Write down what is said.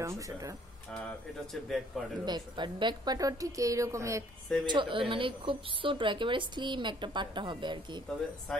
অংশটা। আর এটা হচ্ছে ব্যাক পার্টের ব্যাক পার্ট। Back পার্টও ঠিক এইরকম মানে খুব ছোট, একেবারে স্লিম একটা পার্টটা হবে আর কি। তবে।